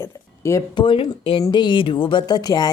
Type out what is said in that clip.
എപ്പോഴും എന്റെ ഈ രൂപത്തെ.